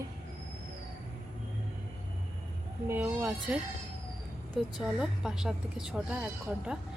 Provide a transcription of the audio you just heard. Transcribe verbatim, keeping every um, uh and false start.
মেয়েও আছে। তো চলো, পাঁচটার থেকে ছটা, এক ঘন্টা।